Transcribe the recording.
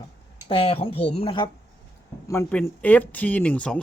แต่ของผมนะครับ มันเป็น FT 1 2